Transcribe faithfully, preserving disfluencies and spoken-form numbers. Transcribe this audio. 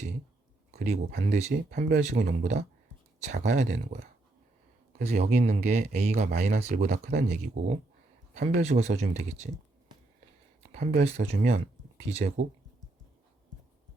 그리고 반드시 판별식은 영보다 작아야 되는 거야. 그래서 여기 있는 게 a가 마이너스 일보다 크다는 얘기고 판별식을 써주면 되겠지. 판별식 써주면 b제곱.